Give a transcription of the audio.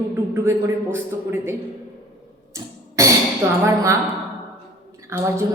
ডুবডুবে করে পোস্ত করে দে। তো আমার মা আমার জন্য।